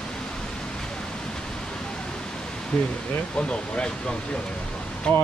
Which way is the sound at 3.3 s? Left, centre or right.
Left.